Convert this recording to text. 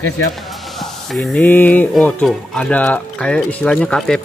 Oke, siap. Ini, oh tuh, ada kayak istilahnya KTP.